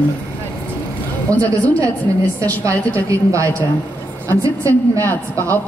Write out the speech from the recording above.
Unser Gesundheitsminister spaltet dagegen weiter. Am 17. März behauptete